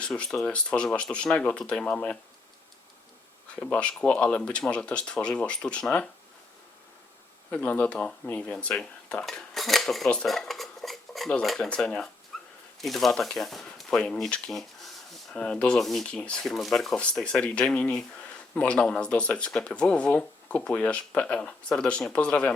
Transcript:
Już to jest tworzywa sztucznego. Tutaj mamy chyba szkło, ale być może też tworzywo sztuczne. Wygląda to mniej więcej tak. Jest to proste do zakręcenia. I dwa takie pojemniczki, dozowniki z firmy Berkoff z tej serii Gemini można u nas dostać w sklepie www.kupujesz.pl. Serdecznie pozdrawiam.